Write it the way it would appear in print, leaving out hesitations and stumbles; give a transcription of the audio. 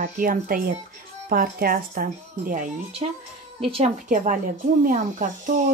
Eu am tăiat partea asta de aici. Deci am câteva legume, am cartofi.